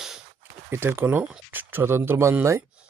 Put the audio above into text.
এটার কোনো স্বতন্ত্র মান নাই।